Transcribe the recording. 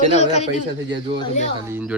કેટલા બધા પૈસા થઈ ગયા, જુઓ તમે ખાલી.